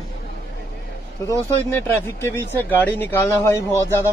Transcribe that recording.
तो दोस्तों इतने ट्रैफिक के बीच से गाड़ी निकालना भाई बहुत ज्यादा।